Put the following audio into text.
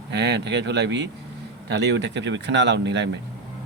အဲတကယ်ဖြုတ်လိုက်ပြီ။ဒါလေးကိုတကယ်ဖြုတ်ပြီးခဏလောက်နေလိုက်မယ်။